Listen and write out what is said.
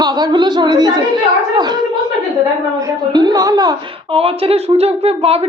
আদাগুলো সরে দিয়েছে। না না, আমার ছেলে সুযোগ পেয়ে বাবি।